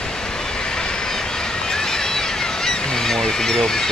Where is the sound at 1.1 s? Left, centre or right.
Centre.